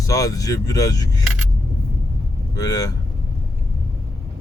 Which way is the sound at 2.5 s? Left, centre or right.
Centre.